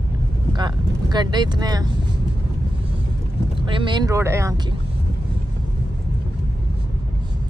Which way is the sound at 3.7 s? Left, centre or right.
Centre.